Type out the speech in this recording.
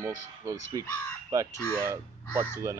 So to speak, back to Barcelona.